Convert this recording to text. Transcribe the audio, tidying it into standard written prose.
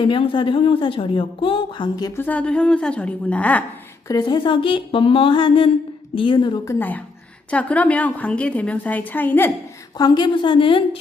대명사도 형용사절이었고 관계부사도 형용사절이구나. 그래서 해석이 뭐뭐하는 니은으로 끝나요. 자, 그러면 관계대명사의 차이는 관계부사는